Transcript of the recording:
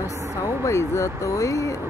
6-7 giờ tối.